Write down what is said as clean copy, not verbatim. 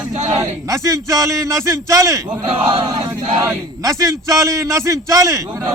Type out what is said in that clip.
నశించాలి, నశించాలి, నశించాలి, నశించాలి.